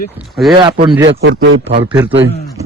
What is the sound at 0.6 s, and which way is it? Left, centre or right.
Speech, centre.